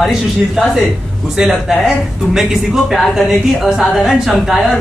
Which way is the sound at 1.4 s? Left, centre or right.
Centre.